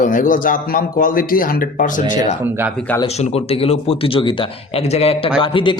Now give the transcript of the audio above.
না, এগুলো জাতমান কোয়ালিটি 100% সেরা। এখন গাভী কালেকশন করতে গেলেও প্রতিযোগিতা, এক জায়গায় একটা গাভী।